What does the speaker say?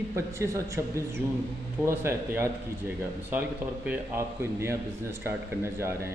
25 और 26 जून थोड़ा सा एहतियात कीजिएगा। मिसाल के तौर पे आप कोई नया बिज़नेस स्टार्ट करने जा रहे हैं।